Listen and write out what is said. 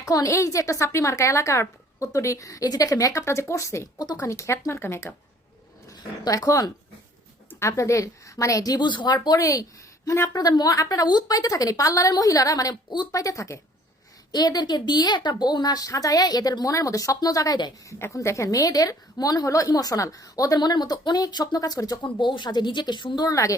এখন এই যে একটা সাপড়ি মার্কা এলাকার কতটি, এই যে দেখে মেকআপটা যে করছে, কতখানি খ্যাত মার্কা মেকআপ। তো এখন আপনাদের মানে ডিভোর্স হওয়ার পরেই মানে আপনাদের আপনারা উত পাইতে থাকেন, এই পার্লারের মহিলারা মানে উত পাইতে থাকে, এদেরকে দিয়ে একটা বউ না সাজায় এদের মনের মধ্যে স্বপ্ন জাগায় দেয়। এখন দেখেন মেয়েদের মন হলো ইমোশনাল, ওদের মনের মধ্যে অনেক স্বপ্ন কাজ করে, যখন বউ সাজে নিজেকে সুন্দর লাগে।